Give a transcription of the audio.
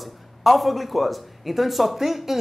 Alfa-glicose. Então a gente só tem